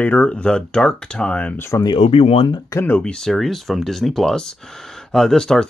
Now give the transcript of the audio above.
Vader, The Dark Times from the Obi-Wan Kenobi series from Disney Plus. This Darth